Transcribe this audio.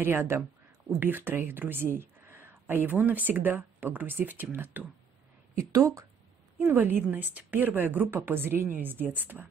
Рядом, убив троих друзей, а его навсегда погрузив в темноту. Итог – инвалидность, первая группа по зрению с детства.